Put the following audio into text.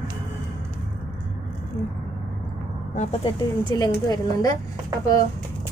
48 inch length വരുന്നുണ്ട്. അപ്പോൾ